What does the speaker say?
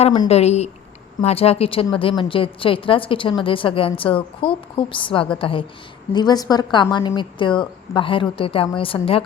मंडळी, माझ्या किचनमध्ये म्हणजे चैत्राज किचनमध्ये सगळ्यांचं खूप खूप स्वागत आहे. दिवसभर कामानिमित्त बाहेर होते, त्यामुळे संध्याकाळ.